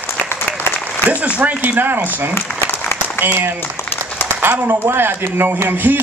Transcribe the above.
This is Frankie Donaldson, and I don't know why I didn't know him. He's